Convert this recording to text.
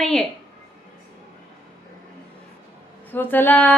नाहीये. सो चला.